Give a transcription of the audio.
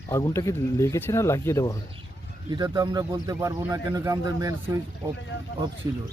আগুনটা কি লেগেছে না লাগিয়ে দেওয়া হয়? এটা তো আমরা বলতে পারবো না, কেন কি আমাদের main switch off ছিল।